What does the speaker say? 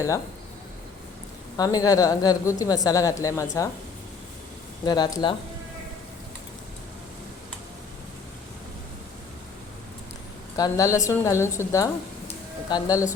त्याला. हा मी घरगुती मसाला घातला आहे माझा घरातला. कांदा लसूण घालूनसुद्धा, कांदा लसूण.